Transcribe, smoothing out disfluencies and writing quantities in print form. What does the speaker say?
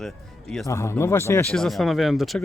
Jest Aha, no właśnie ja się zastanawiałem, do czego.